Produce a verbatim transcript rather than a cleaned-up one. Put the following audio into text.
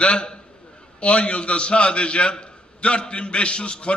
on yılda sadece dört bin beş yüz konut.